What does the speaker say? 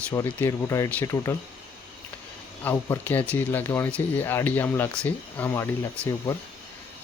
Sorry, 13 ફૂટ height છે total. આ ઉપર ક્યાંચી લાગવાની છે, એ આડી આમ લાગશે, આમ આડી લાગશે ઉપર.